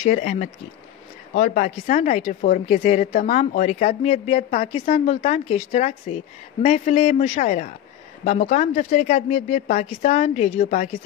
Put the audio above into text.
शेर अहमद की। All Pakistan writer forum के ज़ेर तमाम और अकादमी अदबियात पाकिस्तान मुल्तान के इश्तराक से महफ़िल मुशायरा बामुकाम दफ्तर अकादमी अदबियात पाकिस्तान, रेडियो पाकिस्तान।